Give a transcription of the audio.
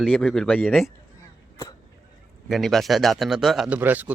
લઈએ ભાઈ પેલ બાજુ નહીં, ઘરની પાસે દાંતણ નતો, આ તો બ્રશ.